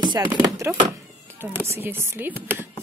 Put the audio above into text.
50 литров. Тут у нас есть слив.